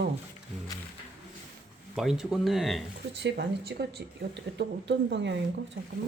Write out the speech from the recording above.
많이 찍었네. 그렇지, 많이 찍었지. 또 어떤 방향인가? 잠깐만.